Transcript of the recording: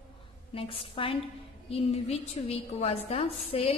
Next point, in which week was the sale?